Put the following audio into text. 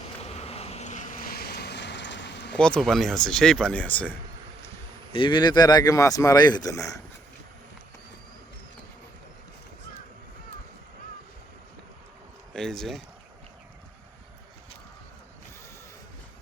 কত পানি হচ্ছে, সেই পানি হচ্ছে। এই বিলে তার আগে মাছ মারাই হতো না। এই যে।